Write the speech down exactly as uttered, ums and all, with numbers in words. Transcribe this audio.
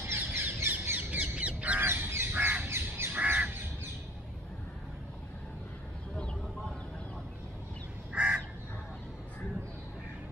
(no speech)